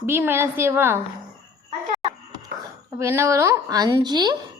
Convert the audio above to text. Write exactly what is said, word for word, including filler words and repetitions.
B minus ஏவா? அப்போ என்ன வரும்? அஞ்சு.